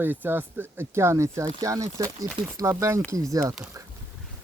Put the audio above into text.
Тянеться, тянеться і під слабенький взяток.